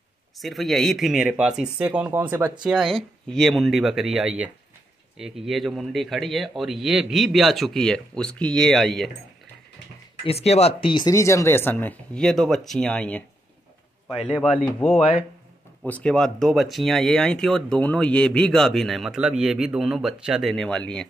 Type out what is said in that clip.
सिर्फ यही थी मेरे पास। इससे कौन कौन से बच्चे आए हैं? ये मुंडी बकरी आई है एक, ये जो मुंडी खड़ी है, और ये भी ब्याह चुकी है, उसकी ये आई है। इसके बाद तीसरी जनरेशन में ये दो बच्चियां आई हैं, पहले वाली वो है, उसके बाद दो बच्चियां ये आई थी और दोनों ये भी गाभिन है, मतलब ये भी दोनों बच्चा देने वाली हैं।